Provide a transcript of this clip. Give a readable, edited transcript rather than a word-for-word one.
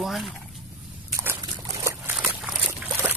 One.